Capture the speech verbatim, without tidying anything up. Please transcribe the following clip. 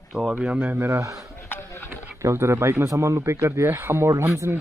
तो अभी हमें मेरा क्या बोलते हैं बाइक में सामान लोग पैक कर दिया है। हम और लमसिन।